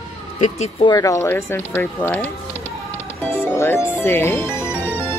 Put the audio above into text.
$54 in free play. So let's see.